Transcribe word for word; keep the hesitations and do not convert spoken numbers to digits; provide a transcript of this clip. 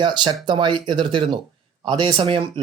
ശക്തമായി എതിർത്തിരുന്നു. അതേസമയം.